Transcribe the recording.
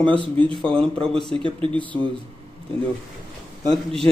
Começo o vídeo falando pra você que é preguiçoso, entendeu? Tanto de